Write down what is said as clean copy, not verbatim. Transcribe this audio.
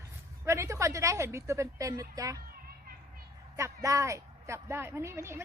วันนี้ทุกคนจะได้เห็นบีตัวเป็นๆนะจ๊ะ จับได้ จับได้ มานี่มานี่มา